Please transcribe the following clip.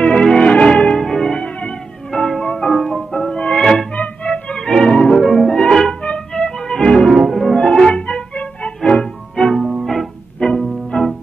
(no speech)